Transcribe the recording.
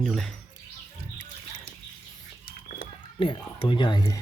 อยู่เลย เนี่ยตัวใหญ่